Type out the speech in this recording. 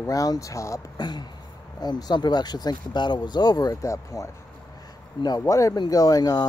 Roundtop. Some people actually think the battle was over at that point. No, what had been going on